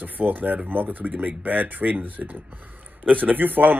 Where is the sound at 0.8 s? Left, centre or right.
Right.